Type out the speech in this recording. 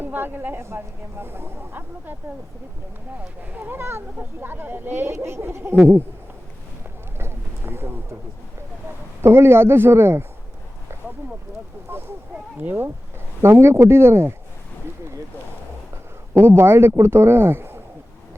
आप लोग का तो सिर्फ कैमरा होगा। ತಗೊಳ್ಳಿ ಆದರ್ಶ್ ಅವರೇ. ನೀವು? ನಮಗೆ ಕೊಟ್ಟಿದ್ದಾರೆ. ಓ, ಬಾಯ್ಲ್ಡ್ ಕೊಡ್ತವ್ರೆ.